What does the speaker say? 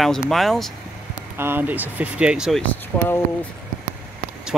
Miles, and it's a 58, so it's 12.